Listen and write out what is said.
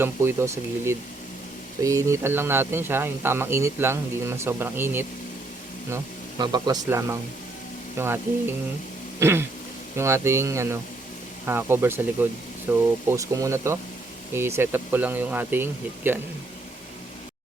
Lang po ito sa gilid. So iinitan lang natin siya, yung tamang init lang, hindi naman sobrang init, no? Mabaklas lamang yung ating cover sa likod. So post ko muna to. I-set up ko lang yung ating heat gun.